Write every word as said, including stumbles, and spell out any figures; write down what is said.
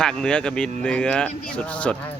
ภาคเหนือก็มีเนื้อสดๆ